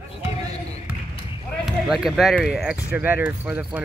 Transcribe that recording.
Like a battery, extra battery for the phone.